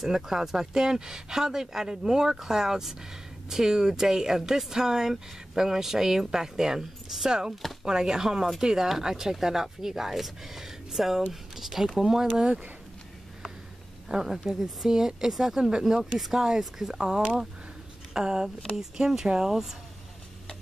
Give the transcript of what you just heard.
And the clouds back then, how they've added more clouds to date of this time, but I'm going to show you back then. So when I get home, I'll do that. I check that out for you guys. So just take one more look. I don't know if you can see it. It's nothing but milky skies because all of these chemtrails.